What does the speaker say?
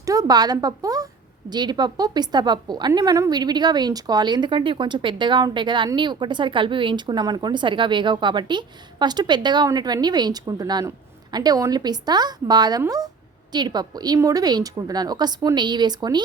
బాదం పప్పు, జీడిపప్పు, పిస్తా పప్పు అన్నీ మనం విడివిడిగా వేయించుకోవాలి. ఎందుకంటే ఇవి కొంచెం పెద్దగా ఉంటాయి కదా, అన్నీ ఒకటేసారి కలిపి వేయించుకున్నాం అనుకోండి సరిగా వేగవు. కాబట్టి ఫస్ట్ పెద్దగా ఉన్నటువన్నీ వేయించుకుంటున్నాను. అంటే ఓన్లీ పిస్తా, బాదము, జీడిపప్పు ఈ మూడు వేయించుకుంటున్నాను. ఒక స్పూన్ నెయ్యి వేసుకొని.